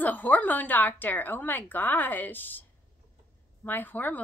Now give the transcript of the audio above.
A hormone doctor. Oh my gosh. My hormone.